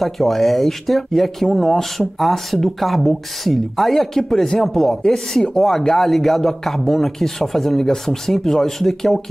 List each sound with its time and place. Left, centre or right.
0.0 s a man's voice: centre